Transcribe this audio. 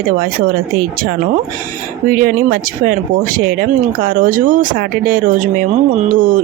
అయితే voice over అయితే ఇచ్చాను. వీడియోని మర్చిపోయాను పోస్ట్ చేయడం. ఇంకా ఆ రోజు సాటర్డే రోజు మేము ముందు.